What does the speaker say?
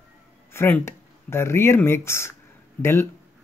Front, the rear makes del.